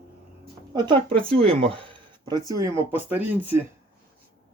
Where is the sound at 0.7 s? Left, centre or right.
Centre.